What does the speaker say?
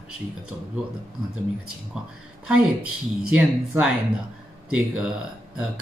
是一个走弱的这么一个情况。它也体现在呢这个。